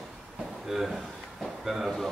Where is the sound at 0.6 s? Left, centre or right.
Centre.